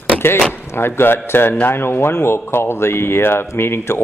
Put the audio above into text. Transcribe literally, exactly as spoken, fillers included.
Okay, I've got uh, nine oh one. We'll call the uh, meeting to